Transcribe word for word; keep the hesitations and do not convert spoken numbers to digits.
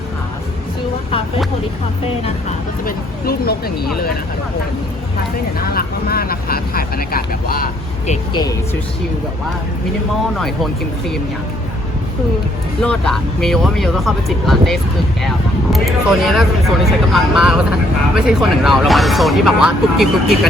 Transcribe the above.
ค่ะชื่อว่าคาเฟ่โฮลิคาเฟ่นะคะ ก็จะเป็นรูปนกอย่างนี้เลยนะคะทุกคนคาเฟ่เนี่ยน่ารักมากๆนะคะ ถ่ายบรรยากาศแบบว่าเก๋ๆชิลๆแบบว่ามินิมอลหน่อยโทนครีมๆเนี่ย คือเลิศอ่ะเมโยว่าเมโยต้องเข้าไปจิบลาเต้สักหนึ่งแก้วนะคะโซนนี้น่าจะเป็นโซนที่ใช้กำลังมากเพราะฉะนั้นไม่ใช่คนอย่างเรา เรามาโซนที่แบบว่ากรุบกริบกรุบกริบกัน.